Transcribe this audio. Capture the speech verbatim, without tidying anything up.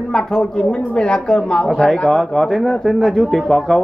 Mặt Hồ Chí Minh về lá cờ máu. Có thấy có có trên trên YouTube có câu.